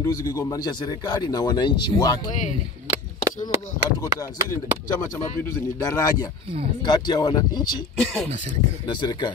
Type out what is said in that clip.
Kuigombanisha serikali na wananchi wake. Hatuko tayari. Sisi Chama cha Mapinduzi ni daraja kati ya wananchi na serikali.